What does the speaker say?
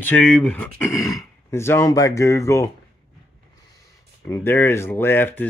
YouTube is owned by Google. And they're as left as